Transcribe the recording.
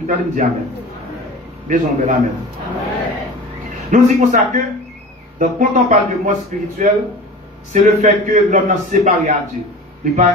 Tande m di amèn. Bezwen yon bèl amèn. Nou di konsa ke, donk, quand on parle de mort spirituelle, c'est le fait que l'homme nan separe a Dieu. Li pa.